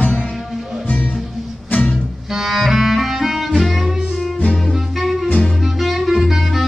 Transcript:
(no speech)